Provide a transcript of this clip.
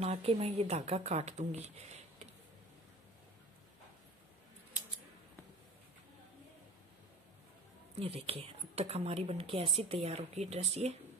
बना के मैं ये धागा काट दूंगी। ये देखिए अब तक हमारी बनके ऐसी तैयार होगी ड्रेस ये।